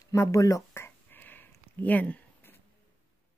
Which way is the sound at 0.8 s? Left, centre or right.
Left.